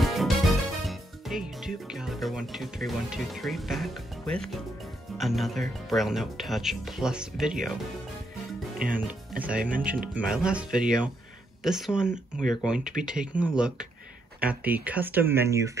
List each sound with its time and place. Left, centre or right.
0.0 s speech: centre
8.7 s speech: right
9.0 s speech: centre